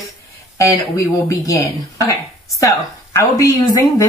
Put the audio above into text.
And we will begin. Okay, so I will be using this.